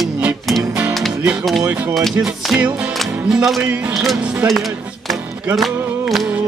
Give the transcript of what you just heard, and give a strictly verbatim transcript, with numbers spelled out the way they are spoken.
Не пил, с лихвой хватит сил на лыжах стоять под горой.